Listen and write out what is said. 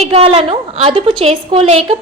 వేగాలను అదుపు చేసుకోలేక.